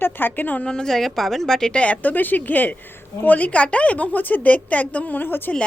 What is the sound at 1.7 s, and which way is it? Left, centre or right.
A woman's voice, left.